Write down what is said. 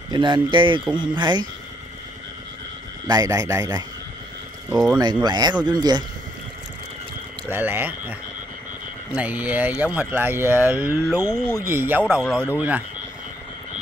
Cho nên cái cũng không thấy. Đây đây đây đây. Ồ, này cũng lẻ cô chú anh chị. Lẻ lẻ. Này giống hệt là lú gì giấu đầu lòi đuôi nè.